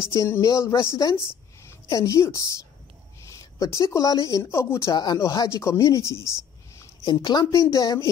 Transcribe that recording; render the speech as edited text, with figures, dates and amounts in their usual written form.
Male residents and youths, particularly in Oguta and Ohaji communities, and clamping them